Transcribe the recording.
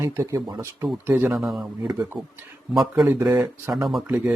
ಸಾಹಿತ್ಯಕ್ಕೆ ಬಹಳಷ್ಟು ಉತ್ತೇಜನನ ನಾವು ನೀಡಬೇಕು. ಮಕ್ಕಳಿದ್ರೆ ಸಣ್ಣ ಮಕ್ಕಳಿಗೆ.